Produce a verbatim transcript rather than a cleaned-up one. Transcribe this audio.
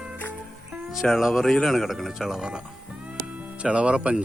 ചളവറയിലാണ് കിടക്കുന്നത്. ചളവറ, ചളവറ പഞ്ചായത്ത്.